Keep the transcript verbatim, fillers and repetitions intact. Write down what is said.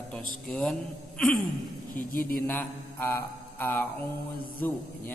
Toskeun hiji dina a'udzu.